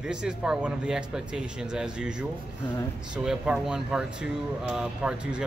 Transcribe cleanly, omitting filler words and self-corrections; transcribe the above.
This is part one of the expectations as usual. So we have part one, part two. Part two is going